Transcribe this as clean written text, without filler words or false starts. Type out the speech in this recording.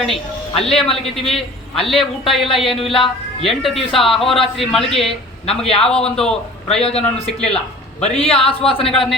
ಅಲ್ಲೇ ಮಲಗಿದ್ದೀವಿ, ಅಲ್ಲೇ ಊಟ ಇಲ್ಲ, ಏನೂ ಇಲ್ಲ. 8 ದಿವಸ ಅಹೋರಾತ್ರಿ ಮಲಗಿ ನಮಗೆ ಯಾವ ಒಂದು ಪ್ರಯೋಜನವನ್ನು ಸಿಕ್ಕಲಿಲ್ಲ. ಬರೀ ಆಶ್ವಾಸನೆಗಳನ್ನೇ.